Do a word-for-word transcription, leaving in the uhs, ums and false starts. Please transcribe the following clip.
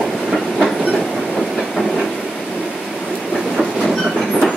(no speech)